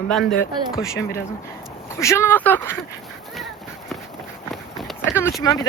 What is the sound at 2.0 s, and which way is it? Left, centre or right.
Speech, centre.